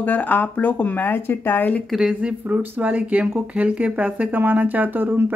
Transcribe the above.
अगर आप लोग match tile crazy fruits वाले गेम को खेल के पैसे कमाना चाहते हो और उन